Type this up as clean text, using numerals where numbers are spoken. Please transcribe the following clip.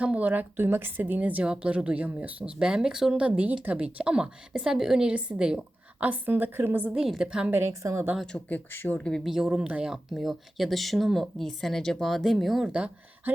Tam olarak duymak istediğiniz cevapları duyamıyorsunuz. Beğenmek zorunda değil tabii ki ama mesela bir önerisi de yok. Aslında kırmızı değil de pembe renk sana daha çok yakışıyor gibi bir yorum da yapmıyor. Ya da şunu mu giysen acaba demiyor da. Hani.